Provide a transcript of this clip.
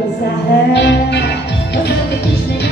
है।